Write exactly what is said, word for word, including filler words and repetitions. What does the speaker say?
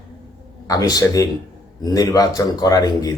আমি সেদিন নির্বাচন করার ইঙ্গিত।